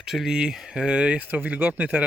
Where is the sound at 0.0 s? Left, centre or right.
Centre.